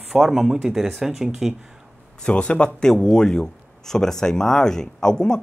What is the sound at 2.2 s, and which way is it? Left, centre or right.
Speech, left.